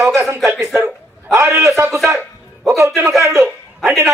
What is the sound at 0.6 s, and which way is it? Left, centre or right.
A man's voice, right.